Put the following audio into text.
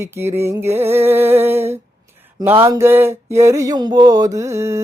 சிரிக்கிறீங்க. நாங்க எரியும் போது.